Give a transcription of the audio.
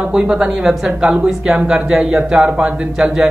कोई पता नहीं है वेबसाइट कल कोई स्कैम कर जाए या 4-5 दिन चल जाए।